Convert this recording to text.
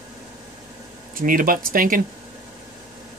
Do you need a butt spanking?